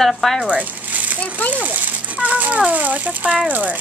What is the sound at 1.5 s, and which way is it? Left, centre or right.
A child's voice, right.